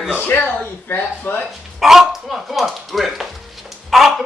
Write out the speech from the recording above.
The shell, you fat fuck. Oh, come on, come on. Come here. Ah!